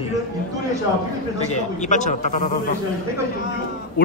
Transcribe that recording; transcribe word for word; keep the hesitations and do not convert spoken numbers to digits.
되게 이빨처럼 따다다다다.